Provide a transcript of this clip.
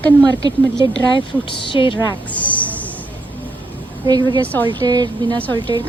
मार्केटमधले dry फ्रुट्सचे racks, वेगवेगळे salted, बिना सॉल्टेड.